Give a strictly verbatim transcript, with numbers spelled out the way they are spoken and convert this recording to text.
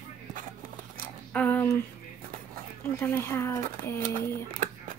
Um, and then I have a